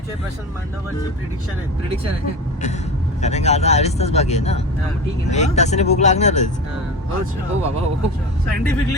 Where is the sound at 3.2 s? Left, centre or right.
Left.